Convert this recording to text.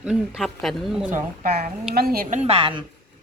มันทับกันมันมุน สองปลามันเห็ดมันบาน